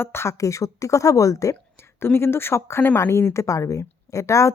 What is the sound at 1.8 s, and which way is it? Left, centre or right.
A woman's voice, left.